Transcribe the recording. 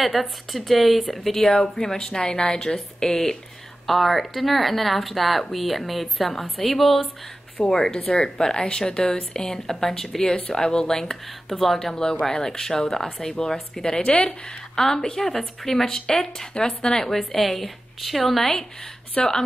That's today's video. Pretty much Natty and I just ate our dinner, and then after that we made some acai bowls for dessert, but I showed those in a bunch of videos, so I will link the vlog down below where I like show the acai bowl recipe that I did. But yeah, that's pretty much it. The rest of the night was a chill night, so I'm